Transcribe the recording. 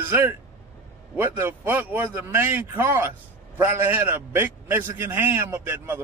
Dessert. What the fuck was the main course? Probably had a baked Mexican ham up that mother.